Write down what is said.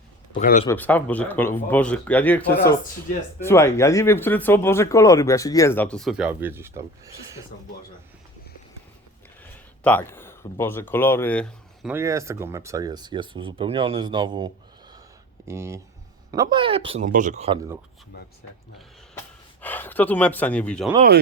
Pokazać Mepsa w Bożych kolorach. Ja nie wiem, które są. 30. Słuchaj, ja nie wiem, które są Boże kolory, bo ja się nie znam, to skąd ja mam wiedzieć tam. Wszystkie są Boże. Tak, Boże kolory. No jest tego Mepsa, jest uzupełniony znowu. I no Meps, no Boże kochany, no. Meps jak Meps. Kto tu Mepsa nie widział? No.